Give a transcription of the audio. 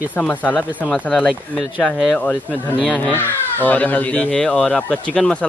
पिसा मसाला लाइक मिर्चा है और इसमें धनिया है और हल्दी है और आपका चिकन मसाला।